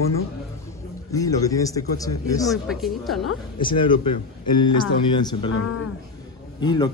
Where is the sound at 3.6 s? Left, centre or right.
Centre.